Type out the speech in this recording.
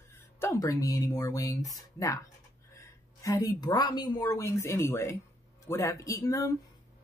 Don't bring me any more wings. Now, had he brought me more wings anyway, would I have eaten them?